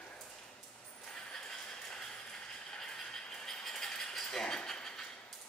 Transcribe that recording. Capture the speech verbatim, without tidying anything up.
Stand.